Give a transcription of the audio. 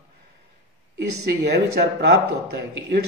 इससे यह विचार प्राप्त होता है कि।